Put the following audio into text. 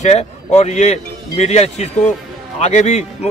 है और ये मीडिया इस चीज़ को आगे भी।